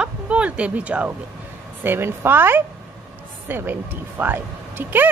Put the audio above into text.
आप बोलते भी जाओगे। 7 5 75, ठीक है।